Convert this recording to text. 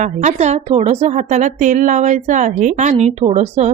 आहे. आता थोडंसं हाताला तेल लावायचं आहे आणि थोडंसं.